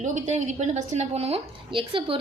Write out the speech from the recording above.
லோபித்தல் விதிப்படி ஃபஸ்ட் என்ன பண்ணுவோம்? எக்ஸை பொறுத்து.